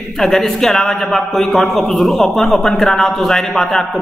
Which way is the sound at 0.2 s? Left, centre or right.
Centre.